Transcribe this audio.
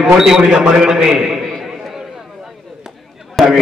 போட்டி முடிந்த மறுகணமே.